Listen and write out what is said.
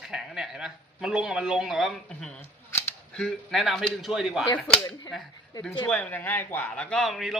แข็งเนี่ยเห็นไหมมันลงอะมันลงแต่ว่าอื้อหือ คือแนะนำให้ดึงช่วยดีกว่า อย่าฝืน นะ เดี๋ยวเจ็บ ดึงช่วยมันจะง่ายกว่า แล้วก็มีระ